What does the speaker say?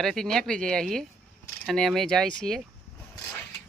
ઘરેથી નીકળી જઈએ છીએ અને અમે જાય છીએ.